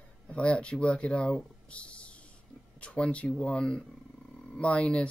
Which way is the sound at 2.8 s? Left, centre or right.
Left.